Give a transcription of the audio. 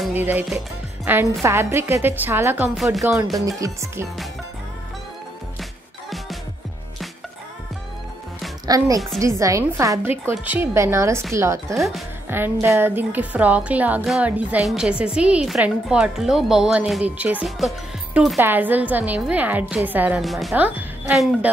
ఇదైతే. And fabric అయితే చాలా కంఫర్ట్గా ఉంటుంది కిడ్స్కి. And next design fabric వచ్చి బెనారస్ క్లాత్. అండ్ దీనికి ఫ్రాక్ లాగా డిజైన్ చేసేసి ఫ్రంట్ పార్ట్లో బౌ అనేది ఇచ్చేసి 2 టాజల్స్ అనేవి యాడ్ చేశారనమాట. అండ్.